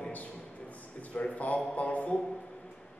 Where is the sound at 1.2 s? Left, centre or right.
Left.